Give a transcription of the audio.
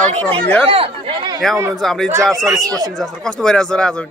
From here. यहाँ हुनुहुन्छ हाम्रो in charge sir, sports in charge sir. कस्तो भइरहेछ सर आज?